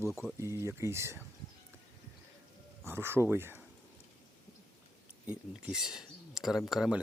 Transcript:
Яблуко і якийсь грушовий, і якийсь карамель.